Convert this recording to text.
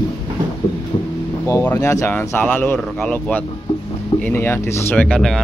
Powernya jangan salah lur, kalau buat ini ya disesuaikan dengan.